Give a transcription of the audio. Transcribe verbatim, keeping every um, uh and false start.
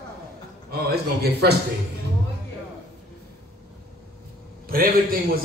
Oh, it's gonna get frustrated. But everything was